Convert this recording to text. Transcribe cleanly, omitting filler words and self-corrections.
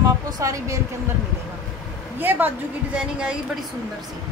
आपको सारी बेल के अंदर मिलेगा। ये बाजू की डिजाइनिंग आएगी बड़ी सुंदर सी।